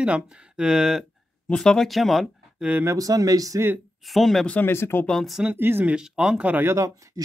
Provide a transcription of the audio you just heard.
Mustafa Kemal Mebusan Meclisi, son Mebusan Meclisi toplantısının İzmir, Ankara ya da